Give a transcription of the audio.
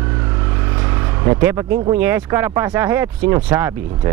Até pra quem conhece, o cara passa reto, se não sabe.